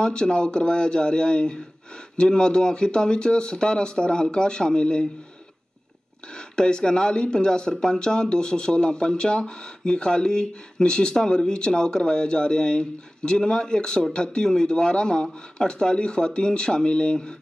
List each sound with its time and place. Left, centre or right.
0.0 s speech: left
6.3 s speech: left